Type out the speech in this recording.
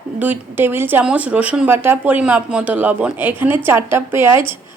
2 table চামচ রসুন বাটা, পরিমাপ মতো লবণ। এখানে 4টা পেঁয়াজ।